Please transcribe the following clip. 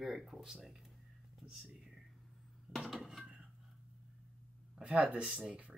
Very cool snake. Let's see here. Let's get him out. I've had this snake for